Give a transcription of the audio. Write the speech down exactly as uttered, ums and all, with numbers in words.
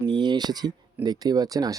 নিয়ে এসেছি, দেখতেই পাচ্ছেন। আশা।